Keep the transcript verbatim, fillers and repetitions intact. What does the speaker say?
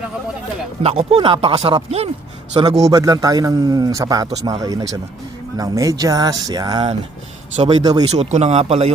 Nako po, napakasarap niyan. So naguhubad lang tayo ng sapatos, mga kainags, ano? Ng medyas, yan. So by the way, suot ko na nga pala yung